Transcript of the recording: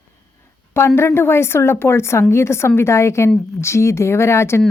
12 വയസ്സുള്ളപ്പോൾ സംഗീത സംവിധായകൻ ജി. ദേവരാജൻ.